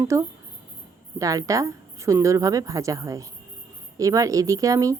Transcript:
তো ডালটা সুন্দরভাবে ভাজা হয়। এবার এদিকে আমি